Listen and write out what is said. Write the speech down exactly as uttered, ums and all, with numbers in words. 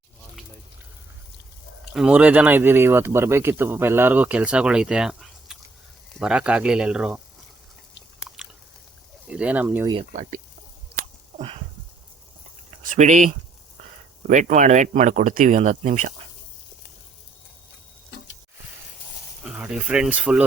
ಮೂರೇ ಜನ ಇದ್ದೀರಿ. ಇವತ್ತು ಬರಬೇಕಿತ್ತು, ಪಾಪ ಎಲ್ಲರಿಗೂ ಕೆಲಸಗಳೈತೆ, ಬರೋಕ್ಕಾಗಲಿಲ್ಲ ಎಲ್ಲರೂ. ಇದೇ ನಮ್ಮ new year party. Speedy, wait ಮಾಡಿ, ವೇಟ್ ಮಾಡಿ, ಕೊಡ್ತೀವಿ ಒಂದು ಹತ್ತು ನಿಮಿಷ. ನೋಡಿ ಫ್ರೆಂಡ್ಸ್, ಫುಲ್ಲು.